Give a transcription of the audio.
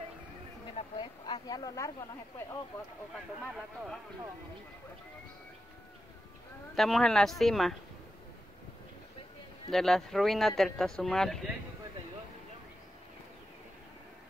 Si me la puedes hacia lo largo no se puede, o para tomarla toda. Estamos en la cima de las ruinas del Tazumal.